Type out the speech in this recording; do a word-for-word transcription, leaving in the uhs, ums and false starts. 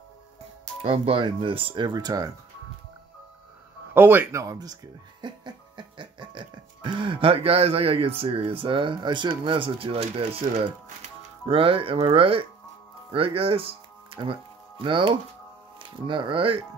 I'm buying this every time. Oh, wait, no, I'm just kidding. Guys, I gotta get serious, huh? I shouldn't mess with you like that, should I? Right? Am I right? Right, guys? Am I? No? I'm not right?